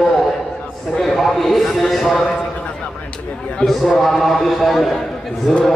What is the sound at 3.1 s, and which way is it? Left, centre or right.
Speech, left.